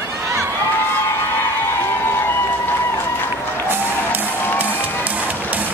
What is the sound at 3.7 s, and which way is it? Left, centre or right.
Music, right.